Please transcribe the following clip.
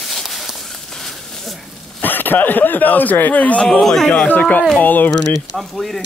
That was great. Crazy. Oh my gosh, that got all over me. I'm bleeding.